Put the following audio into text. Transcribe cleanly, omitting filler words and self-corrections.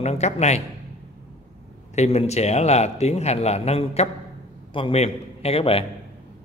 Nâng cấp này thì mình sẽ là tiến hành là nâng cấp phần mềm ha các bạn.